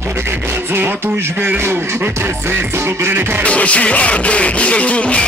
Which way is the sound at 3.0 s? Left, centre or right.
Right.